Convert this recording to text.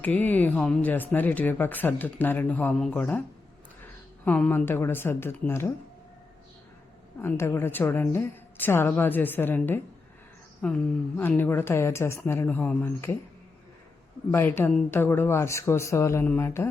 హోమం చేస్తున్నారు. ఇటువైపు పక్క సర్దుతున్నారండి హోమం కూడా. హోమం అంతా కూడా సర్దుతున్నారు. అంతా కూడా చూడండి, చాలా బాగా చేశారండి. అన్నీ కూడా తయారు చేస్తున్నారండి హోమానికి. బయట అంతా కూడా వార్షికోత్సవాలు అనమాట.